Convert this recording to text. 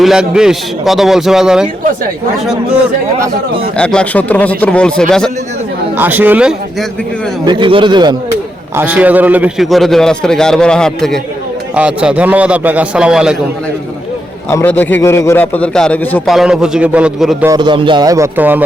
2 লাখ 20। কত বলছে বাজারে? 1 লাখ 70-75 বলছে। 80 হলে বিক্রি করে দেবেন। 80,000 হলে বিক্রি করে দেবেন আজকের গারবড়া হাট থেকে। আচ্ছা, ধন্যবাদ আপনাকে। আসসালামু আলাইকুম। আমরা দেখি ঘুরে ঘুরে আপনাদেরকে আরো কিছু পালন উপযোগী বলদ গরুর দর দাম জানাই বর্তমান।